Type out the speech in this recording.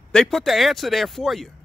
They put the answer there for you.